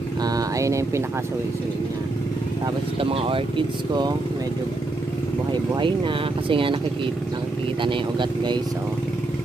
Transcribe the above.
Ayun na yung pinakasuwi-suwi niya. Tapos ito mga orchids ko, medyo buhay-buhay na. Kasi nga nakikita na yung ugat guys, oh.